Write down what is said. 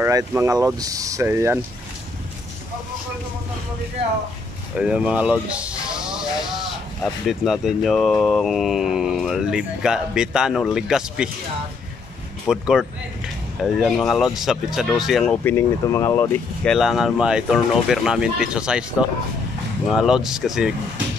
Alright mga lods, ayan. Ayan mga lods. Update natin yung Bitano Legazpi Food Court. Ayan mga lods, sa Pizza 12 ang opening nito mga lodi. Kailangan ma-turn over namin pizza size to mga lods kasi.